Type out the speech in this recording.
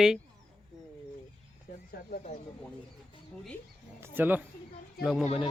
ચલો, બ્લોગમાં બને.